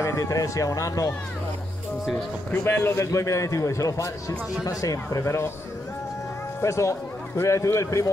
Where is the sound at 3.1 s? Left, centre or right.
Left.